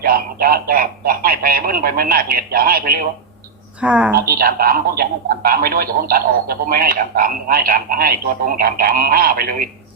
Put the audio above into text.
จะให้แพ้เบิ้ลไปไม่น่าเกลียดอย่าให้ไปเลยวะ ค่ะ ที่33ผมจะให้33ไปด้วยแต่ผมตัดออกแต่ผมไม่ให้33ให้3ให้ตัวตรง335ไปเลย